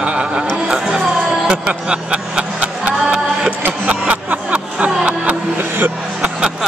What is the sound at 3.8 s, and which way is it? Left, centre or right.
Music, right.